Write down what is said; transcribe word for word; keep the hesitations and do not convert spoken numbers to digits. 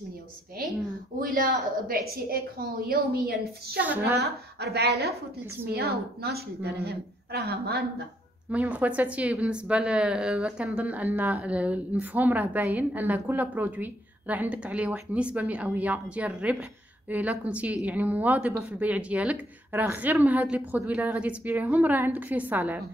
ثمانية وسبعين. وإلا بعتي écran يوميا في الشهر أربعة آلاف وثلاثمية واثناش درهم، راها ماندا. المهم خواتاتي، بالنسبة ل... كنظن ان المفهوم راه باين، ان كل produit راه عندك عليه واحد النسبة مئوية ديال الربح. الا كنتي يعني مواظبه في البيع ديالك، راه غير من هاد les produits اللي غادي تبيعيهم راه عندك فيه salaire.